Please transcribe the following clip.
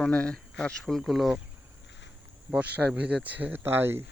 কারণে কাশফুলগুলো বর্ষায় ভিজেছে, তাই।